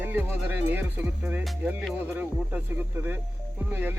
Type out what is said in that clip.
ಎಲ್ಲಿ ಹೋದರೆ ನೀರು ಸಿಗುತ್ತದೆ, ಎಲ್ಲಿ ಹೋದರೆ ಊಟ ಸಿಗುತ್ತದೆ, ಹುಲ್ಲು ಎಲ್ಲಿ.